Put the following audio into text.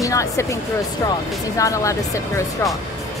He's not sipping through a straw because he's not allowed to sip through a straw.